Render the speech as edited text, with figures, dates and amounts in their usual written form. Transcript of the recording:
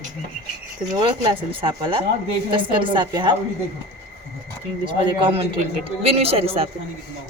तुम्ही ओळखला असेल सापाला, तस्कर साप आहे हा. इंग्लिशमध्ये कॉमन ट्रिंकेट, बिनविषारी साप आहे.